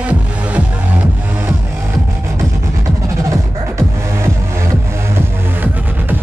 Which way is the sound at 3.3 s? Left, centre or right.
Right.